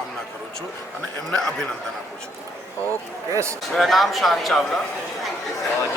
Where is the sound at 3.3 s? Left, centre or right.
Right.